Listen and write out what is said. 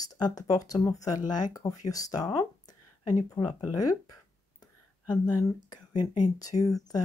At the bottom of the leg of your star, and you pull up a loop, and then going into the